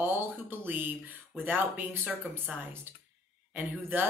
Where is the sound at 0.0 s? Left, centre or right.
Right.